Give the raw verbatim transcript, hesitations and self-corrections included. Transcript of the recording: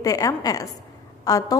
T M S atau